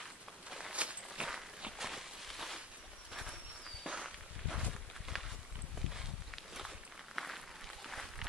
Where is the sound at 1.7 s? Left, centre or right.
Centre.